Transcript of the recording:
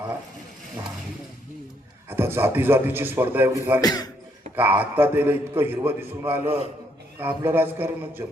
नाही. आता जाती जातीची स्पर्धा एवढी झाली का आता त्याला इतकं हिरवं दिसून आलं का आपलं राजकारणच जमलं.